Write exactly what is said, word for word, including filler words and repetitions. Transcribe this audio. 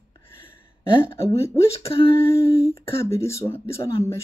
Eh? Which kind car be this one? This one I'm.